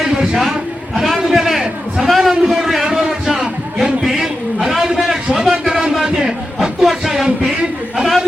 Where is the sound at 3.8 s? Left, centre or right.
Right.